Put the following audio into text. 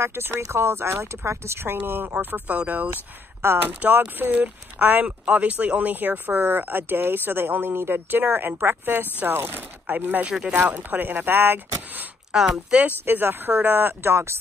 Practice recalls. I like to practice training or for photos. Dog food. I'm obviously only here for a day, so they only needed dinner and breakfast, so I measured it out and put it in a bag. This is a Herta dog